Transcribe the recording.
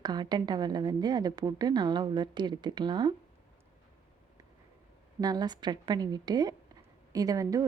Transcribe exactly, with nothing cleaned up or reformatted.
Cotton டவலில் வந்து அதை போட்டு நல்லா உலர்த்தி எடுத்துக்கலாம். நல்லா ஸ்ப்ரெட் பண்ணிவிட்டு இதை வந்து.